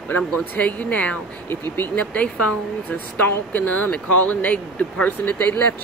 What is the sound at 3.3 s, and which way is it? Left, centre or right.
Speech, left.